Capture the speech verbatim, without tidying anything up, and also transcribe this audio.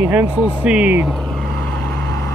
Hensel Seed.